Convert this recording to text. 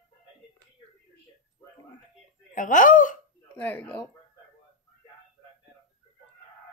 Hello? There we go.